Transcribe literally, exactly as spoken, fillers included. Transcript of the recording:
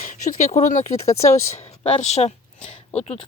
Що таке коронна квітка? Це ось перша, отут.